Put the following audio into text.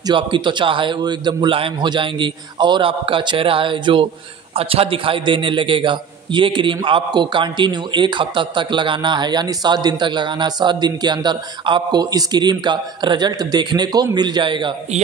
जो आपकी त्वचा है वो एकदम मुलायम हो जाएंगी और आपका चेहरा है जो अच्छा दिखाई देने लगेगा। ये क्रीम आपको कंटिन्यू एक हफ्ता तक लगाना है, यानी 7 दिन तक लगाना है। 7 दिन के अंदर आपको इस क्रीम का रिजल्ट देखने को मिल जाएगा।